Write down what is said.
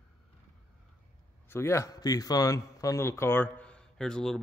So yeah, be fun little car. Here's a little